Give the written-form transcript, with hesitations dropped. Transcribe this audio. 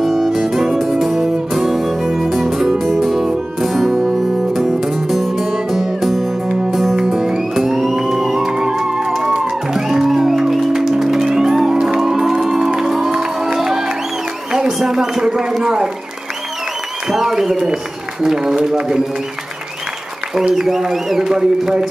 Thank you so much. What a great night. Carl, you're the best. You know, we love you, man. All these guys, everybody who played.